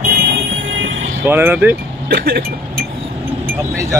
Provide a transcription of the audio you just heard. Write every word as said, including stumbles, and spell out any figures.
कौन है नदीप? अपनी।